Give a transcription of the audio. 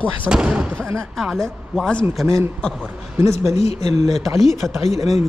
قوة حصانيه زي ما اتفقنا أعلى وعزم كمان أكبر. بالنسبة للتعليق، فالتعليق الامامي.